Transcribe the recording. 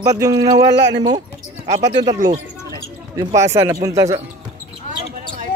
Apat yung nawala ni mo? Apat yung tatlo. Yung pasa napunta sa.